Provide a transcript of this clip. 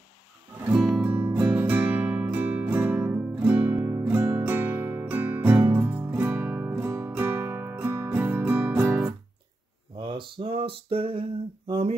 Pasaste a mi.